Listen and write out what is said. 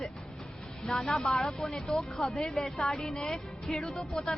નાના બાળકોને તો ખભે બેસાડીને ખેડૂતો પોતાના